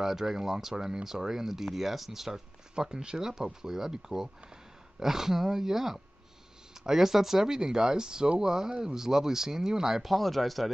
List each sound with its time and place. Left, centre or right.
0.0 s speech: centre